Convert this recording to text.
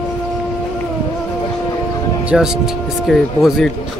Just इसके opposite.